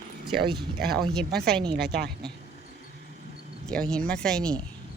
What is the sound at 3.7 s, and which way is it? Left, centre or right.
Speech, centre.